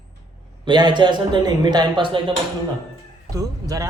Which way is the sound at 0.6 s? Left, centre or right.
Centre.